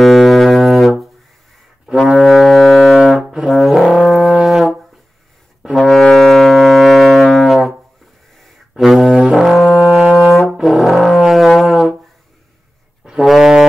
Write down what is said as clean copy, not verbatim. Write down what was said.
(no speech)